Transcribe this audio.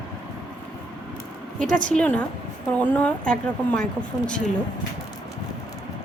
এটা ছিল না, অন্য একরকম মাইক্রোফোন ছিল।